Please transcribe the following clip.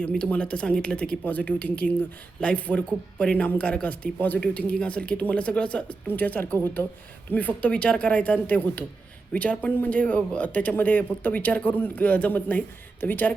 मी तुम्हाला तर सांगितलंच आहे की पॉझिटिव्ह थिंकिंग लाईफवर खूप परिणामकारक असते. पॉझिटिव्ह थिंकिंग असेल की तुम्हाला सगळं तुमच्यासारखं होतं. तुम्ही फक्त विचार करायचा आणि ते होतं. विचार पण म्हणजे त्याच्यामध्ये फक्त विचार करून जमत नाही, तर विचार.